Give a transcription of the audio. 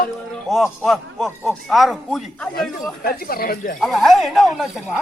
ஓ ஓ ஓ ஓ ஆறு ஊதி. கட்சி பண்ற வந்து. அவன் என்ன ஒண்ணா தெரியுமா?